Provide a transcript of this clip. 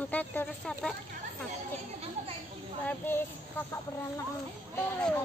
Terus sampai sakit. Habis kakak berenang.